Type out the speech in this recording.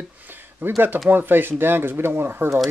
And we've got the horn facing down because we don't want to hurt our